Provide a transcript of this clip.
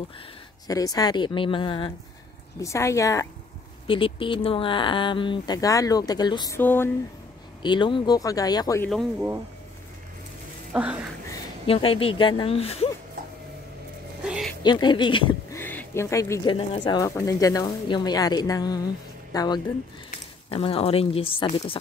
Sari-sari, may mga Bisaya, Pilipino nga, Tagalog, Taga-Luzon, Ilonggo, kagaya ko, Ilonggo. Oh, yung kaibigan ng asawa ko nandiyan, oh, yung may-ari ng tawag dun, ng mga oranges. Sabi ko sa